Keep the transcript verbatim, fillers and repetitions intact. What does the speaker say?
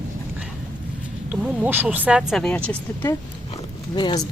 Тому мушу все це вичистити.